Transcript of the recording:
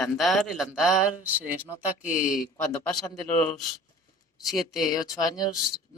Andar, se les nota que cuando pasan de los 7, 8 años.